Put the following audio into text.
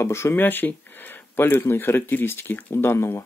Шумящий. Полетные характеристики у данного.